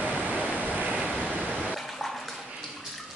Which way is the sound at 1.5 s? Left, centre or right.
Centre.